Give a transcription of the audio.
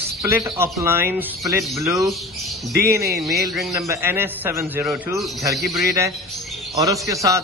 Split opaline, split blue, DNA male, ring number NS702, घर की breed है। और उसके साथ।